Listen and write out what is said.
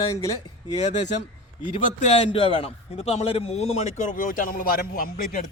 എങ്കിൽ ഏകദേശം 25,000 രൂപ വേണം. ഇതിപ്പോൾ നമ്മളൊരു 3 മണിക്കൂർ ഉപയോഗിച്ചാണ് നമ്മൾ വരമ്പ് കംപ്ലീറ്റ്.